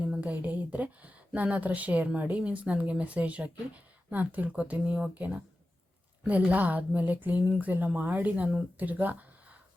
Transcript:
ನಿಮಗೆ ಐಡಿಯಾ ಇದ್ದರೆ ನನ್ನ ಹತ್ರ ಶೇರ್ ಮಾಡಿ, ಮೀನ್ಸ್ ನನಗೆ ಮೆಸೇಜ್ ಹಾಕಿ, ನಾನು ತಿಳ್ಕೊತೀನಿ, ಓಕೆನಾ? ಎಲ್ಲ ಆದಮೇಲೆ ಕ್ಲೀನಿಂಗ್ಸ್ ಎಲ್ಲ ಮಾಡಿ ನಾನು ತಿರ್ಗಾ.